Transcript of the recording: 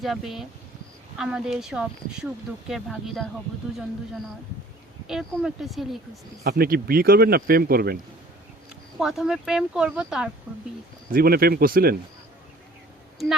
যাবে, আমাদের সব সুখ দুঃখের ভাগীদার হব দুজন দুজনের, এরকম একটা ছেলে খুঁজতেছি। আপনি কি বিয়ে করবেন না প্রেম করবেন? প্রথমে প্রেম করব, তারপর বিয়ে করব। জীবনে প্রেম করছিলেন? না।